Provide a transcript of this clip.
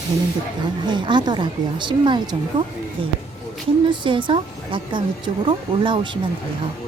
되는 듯 하더라고요. 10마일 정도? 네. 캠루스에서 약간 위쪽으로 올라오시면 돼요.